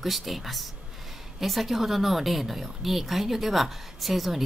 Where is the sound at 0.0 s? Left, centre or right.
Centre.